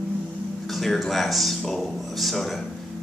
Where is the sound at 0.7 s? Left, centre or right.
Centre.